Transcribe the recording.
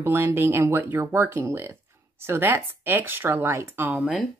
Blending and what you're working with. So that's extra light almond.